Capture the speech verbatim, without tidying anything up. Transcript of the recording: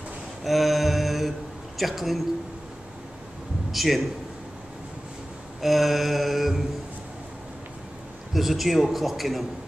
Uh, Jacqueline Chin. Um, there's a geo clock in them.